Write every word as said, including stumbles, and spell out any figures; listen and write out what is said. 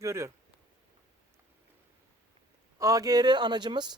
Görüyorum. A G R anacımız.